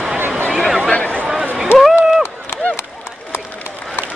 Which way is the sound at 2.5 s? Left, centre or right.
Left.